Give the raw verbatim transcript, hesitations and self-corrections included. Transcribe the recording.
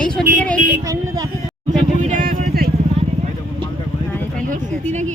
এই সত্যিকার এই প্যান্টগুলো দেখো। কুড়ি টাকা করে চাইছে। হ্যাঁ, এই প্যান্টটা ঠিক আছে।